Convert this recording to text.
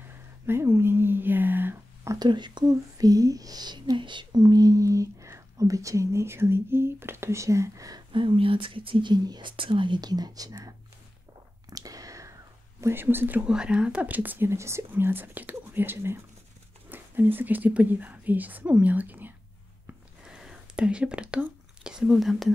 Mé umění je o trošku výš než umění obyčejných lidí, protože mé umělecké cítění je zcela jedinečné. Budeš muset trochu hrát a předstírat, že jsi umělec, aby ti to uvěřili. Na mě se každý podívá, ví, že jsem umělkyně. Takže proto ti sebou dám ten.